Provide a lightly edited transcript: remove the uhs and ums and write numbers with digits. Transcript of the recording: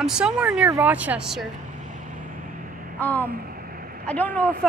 I'm somewhere near Rochester. I don't know if